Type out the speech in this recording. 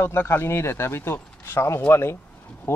उतना खाली नहीं रहता है, अभी तो शाम हुआ नहीं, हो।